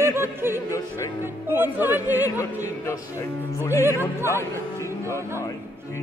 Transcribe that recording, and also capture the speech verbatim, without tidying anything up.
Liebe Kinder schenken, unsere liebe Kinder schenken, so liebe kleine Kinderlein.